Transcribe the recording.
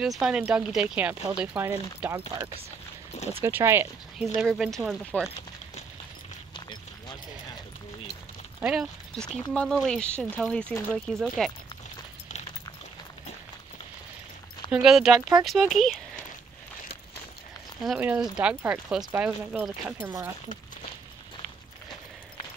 Does fine in doggy day camp. He'll do fine in dog parks. Let's go try it. He's never been to one before. If one thing happens, we're leaving. I know. Just keep him on the leash until he seems like he's okay. You wanna go to the dog park, Smokey? Now that we know there's a dog park close by, we might be able to come here more often.